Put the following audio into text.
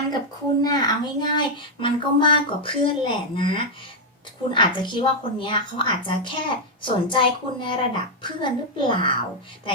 กับคุณน่ะเอาง่ายๆ มันก็มากกว่าเพื่อนแหละนะ คุณอาจจะคิดว่าคนนี้เขาอาจจะแค่สนใจคุณในระดับเพื่อนหรือเปล่าแต่